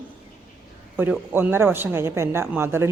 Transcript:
ഒരു 1.5 വർഷം കഴിഞ്ഞപ്പോൾ എന്റെ മദർ.